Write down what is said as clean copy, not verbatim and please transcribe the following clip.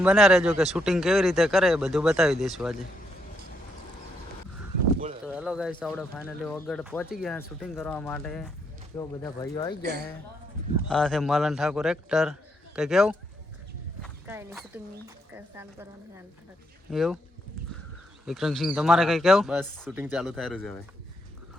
બન્યા રહેજો કે શૂટિંગ કેવી રીતે કરે એ બધું બતાવી દઈશું આજે. તો હેલો ગાઈસ, આપણે ફાઇનલી ઓગડ પહોંચી ગયા શૂટિંગ કરવા માટે. જો બધા ભાઈઓ આવી ગયા છે. આ છે માલન ઠાકોર એક્ટર. કઈ કેવું? કાંઈ નહીં, શૂટિંગ ચાલુ કરવાનું છે હાલ તરત. એવું? વિક્રમસિંહ, તમારે કઈ કેવું? બસ, શૂટિંગ ચાલુ થઈ રહ્યું છે હવે.